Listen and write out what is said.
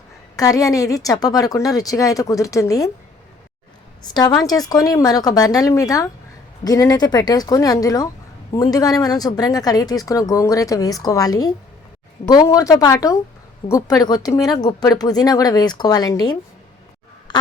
Curry అనేది చప్పబడకుండా రుచిగా అయితే కుదురుతుంది. స్టవ్ ఆన్ చేసుకొని మరొక బర్నర్ మీద గిన్నెనైతే పెట్టేసుకొని అందులో ముందుగానే మనం శుభ్రంగా కడిగి తీసుకున్న గోంగూర అయితే వేసుకోవాలి. గోంగూరతో పాటు గుప్పెడు కొత్తిమీర, గుప్పెడు పుదీనా కూడా వేసుకోవాలండి.